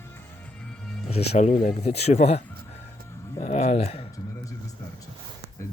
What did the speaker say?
Że szalunek wytrzyma, ale. Na razie wystarczy.